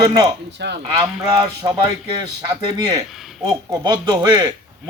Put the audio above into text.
জন্য আমরা সবাইকে সাথে নিয়ে ঐক্যবদ্ধ হয়ে।